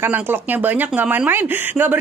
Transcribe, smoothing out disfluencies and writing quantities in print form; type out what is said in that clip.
Kandang clocknya banyak, nggak main-main, nggak.